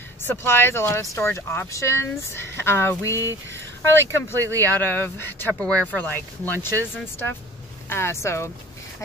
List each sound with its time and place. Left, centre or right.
0.2 s speech: left
4.4 s speech: right
4.6 s speech: left
5.6 s speech: centre; by 8.5 s left